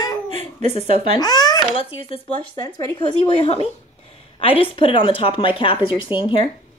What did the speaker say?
This is so fun. So let's use this BlushSense. Ready, Cozy? Will you help me? I just put it on the top of my cap as you're seeing here.